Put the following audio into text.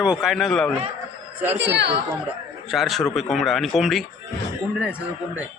भाऊ, काय नग लावले? 400 रुपये कोंबडा. 400 रुपये कोंबडा. आणि कोंबडी? कोंबडी नाही, सगळं कोंबडा आहे.